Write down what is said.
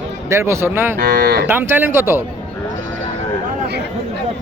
1.5 বছর না? দাম চাইলেন কত?